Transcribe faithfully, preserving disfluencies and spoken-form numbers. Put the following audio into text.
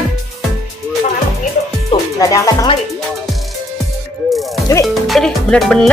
Gitu. Tuh, nggak ada yang datang lagi. Ini, ini bener-bener.